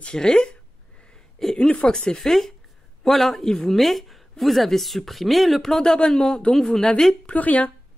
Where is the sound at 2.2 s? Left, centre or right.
Centre.